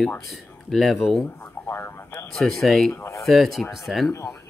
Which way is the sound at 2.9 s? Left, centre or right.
Left.